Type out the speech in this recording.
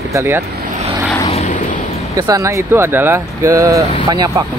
Kita lihat ke sana itu adalah ke Panyapak.